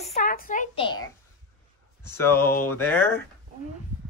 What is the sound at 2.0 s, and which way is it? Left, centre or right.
Speech, centre.